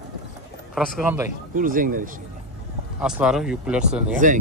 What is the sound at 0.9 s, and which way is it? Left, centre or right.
Speech, centre.